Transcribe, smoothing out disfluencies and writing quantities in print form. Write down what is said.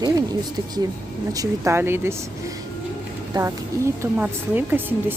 Гривень. І ось такі, наче в Італії десь. Так, і томат сливка.